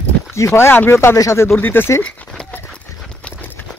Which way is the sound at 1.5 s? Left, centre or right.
Left.